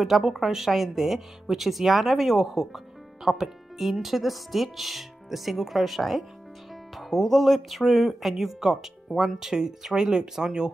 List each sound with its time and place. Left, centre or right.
0.0 s speech: centre